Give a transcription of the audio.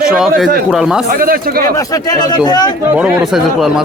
শখ এই যে কোরাল মাছ, একদম বড় বড় সাইজের কোরাল মাছ।